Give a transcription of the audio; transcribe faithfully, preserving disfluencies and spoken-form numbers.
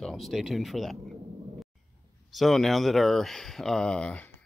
So stay tuned for that. So now that our uh,